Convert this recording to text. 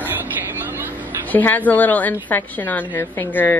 She has a little infection on her finger.